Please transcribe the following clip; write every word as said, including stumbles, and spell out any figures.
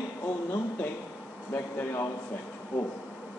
Ou não tem bacterial infection. Ou.